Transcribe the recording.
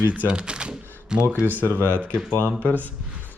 Дивіться, мокрі серветки, памперс.